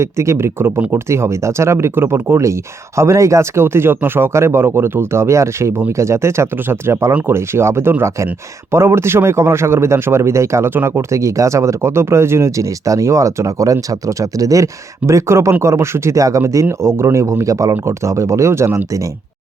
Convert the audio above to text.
ব্যক্তিকে বৃক্ষরোপণ করতেই হবে। তাছাড়া বৃক্ষরোপণ করলেই হবে না, এই গাছকে অতি যত্ন সহকারে বড় করে তুলতে হবে। আর সেই ভূমিকা যাতে ছাত্রছাত্রীরা পালন করে সেই আবেদন রাখেন। পরবর্তী সময়ে কমলাসাগর বিধানসভার বিধায়িকা আলোচনা করতে গিয়ে গাছ আমাদের কত প্রয়োজনীয় জিনিস তা নিয়েও আলোচনা করেন। ছাত্রছাত্রীদের বৃক্ষরোপণ কর্মসূচিতে আগামী দিন অগ্রণী ভূমিকা পালন করতে হবে বলেও জানান তিনি।